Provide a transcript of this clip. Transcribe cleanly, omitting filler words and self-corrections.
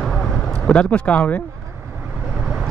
Cuidado com os carros, viu?